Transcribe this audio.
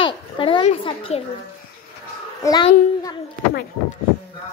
Perdón esa pierna. Bueno.